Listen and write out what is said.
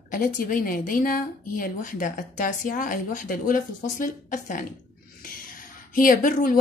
التي بين يدينا هي الوحدة التاسعة، أي الوحدة الأولى في الفصل الثاني، هي بر.